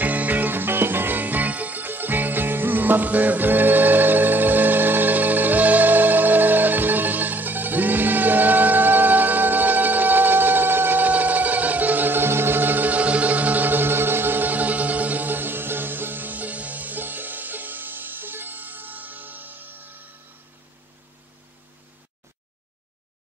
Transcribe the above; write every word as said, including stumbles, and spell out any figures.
Mancebía.